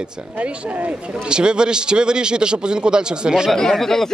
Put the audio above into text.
Чи ви вирішуєте, що по дзвінку далі все рішається? Можна телефон?